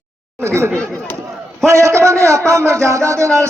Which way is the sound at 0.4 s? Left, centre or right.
Right.